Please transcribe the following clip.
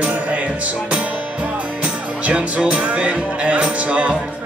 Handsome, gentle, thin and tall.